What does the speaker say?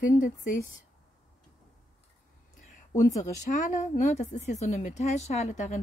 Befindet sich unsere Schale, ne? Das ist hier so eine Metallschale, darin